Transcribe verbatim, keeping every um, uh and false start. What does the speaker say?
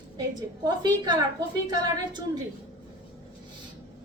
এই যে coffee colour, coffee কালারের চুনরি।